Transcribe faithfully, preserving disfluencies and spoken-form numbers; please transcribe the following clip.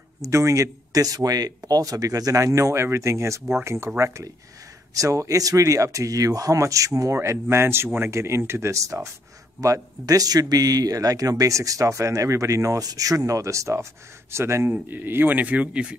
doing it this way also, because then I know everything is working correctly. So it's really up to you how much more advanced you wanna get into this stuff. But this should be like, you know, basic stuff, and everybody knows, should know this stuff. So then even if you, if